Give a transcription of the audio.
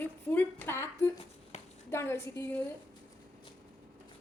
Full pack ഇതാണ് guys കിട്ടിയിരിക്കുന്നത്.